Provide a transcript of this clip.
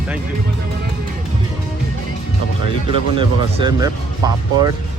Thank you. हा बघा, इकडे पण आहे बघा, सेम आहे पापड.